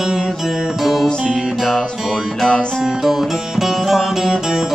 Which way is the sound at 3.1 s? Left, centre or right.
Centre.